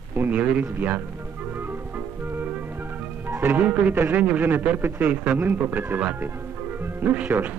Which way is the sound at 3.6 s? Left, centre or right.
Centre.